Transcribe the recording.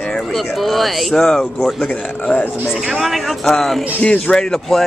There we go. Boy. So gorgeous. Look at that. Oh, that is amazing. I want to go play. He is ready to play.